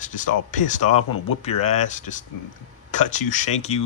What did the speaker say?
Just all pissed off, want to whoop your ass, just cut you, shank you.